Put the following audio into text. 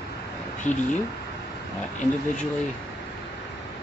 PDU, individually.